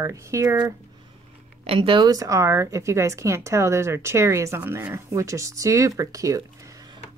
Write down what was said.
Here. And those are, if you guys can't tell, those are cherries on there, which are super cute.